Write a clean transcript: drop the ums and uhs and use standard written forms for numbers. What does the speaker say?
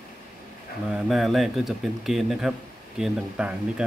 มาหน้าแรกก็จะเป็นเกณฑ์นะครับ เกณฑ์ต่างๆในการ